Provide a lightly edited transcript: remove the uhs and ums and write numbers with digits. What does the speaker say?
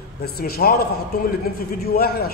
بس مش هعرف احطهم الاثنين في فيديو واحد.